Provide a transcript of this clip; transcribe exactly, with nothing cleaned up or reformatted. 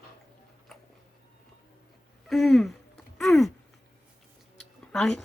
음, 음. 맛,